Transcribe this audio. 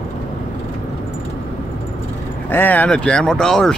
And a General Dollar